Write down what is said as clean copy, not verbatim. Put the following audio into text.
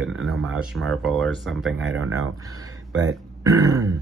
An homage to Marvel or something, I don't know. But